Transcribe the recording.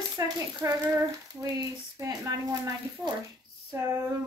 Second Kroger, we spent $91.94. So